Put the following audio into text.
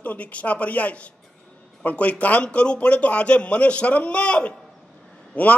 દીક્ષા પર્યાય છે, પણ કોઈ કામ કરવું પડે તો આજે મને શરમ ના આવે. હું.